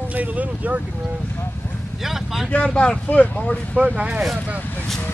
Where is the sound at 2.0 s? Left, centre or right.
Centre.